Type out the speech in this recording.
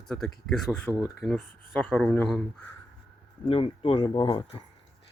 Це такий кисло-солодкий. Ну, сахару в ньому теж багато.